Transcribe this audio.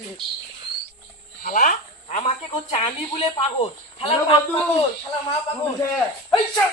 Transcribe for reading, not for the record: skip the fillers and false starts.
শালা আমাকে করছে আমি বলে পাগল, শালা বাপ পাগল, শালা মা পাগল। এই।